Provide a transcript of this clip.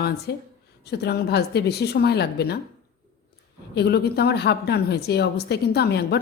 আছে, সুতরাং ভাজতে বেশি সময় লাগবে না। এগুলো কিন্তু আমার হাফ ডান হয়েছে, এই অবস্থায় কিন্তু আমি একবার